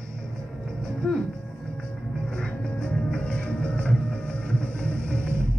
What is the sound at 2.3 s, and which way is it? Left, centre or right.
Music, centre.